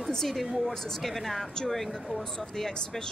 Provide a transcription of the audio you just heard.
You can see the awards that's given out during the course of the exhibition.